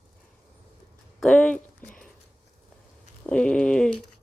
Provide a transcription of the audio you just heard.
끌.